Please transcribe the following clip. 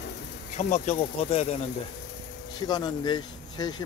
천막 저거 걷어야 되는데 시간은 4시, 3시.